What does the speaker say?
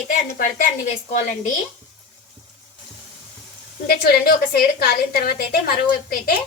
అయితే అన్ని పడితే అన్ని వేసుకోవాలండి. ఇంకా చూడండి, ఒక సైడ్ కాలిన తర్వాత అయితే మరోవైపుకి అయితే.